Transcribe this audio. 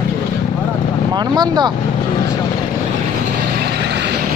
من من دا۔